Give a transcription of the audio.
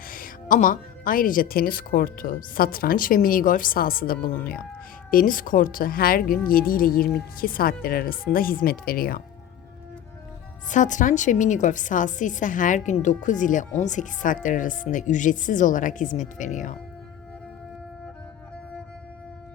Ama ayrıca tenis kortu, satranç ve mini golf sahası da bulunuyor. Deniz kortu her gün 7 ile 22 saatler arasında hizmet veriyor. Satranç ve mini golf sahası ise her gün 9 ile 18 saatler arasında ücretsiz olarak hizmet veriyor.